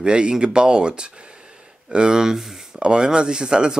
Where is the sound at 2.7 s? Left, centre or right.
Right.